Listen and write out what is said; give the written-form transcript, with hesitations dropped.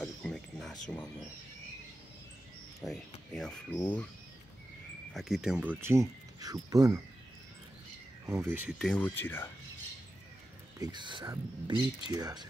Sabe como é que nasce o mamão? Aí, vem a flor. Aqui tem um brotinho chupando. Vamos ver se tem, eu vou tirar. Tem que saber tirar.